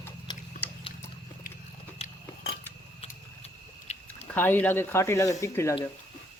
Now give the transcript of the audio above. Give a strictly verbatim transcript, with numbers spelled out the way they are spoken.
ખારી લાગે, ખાટી લાગે, તીખી લાગે.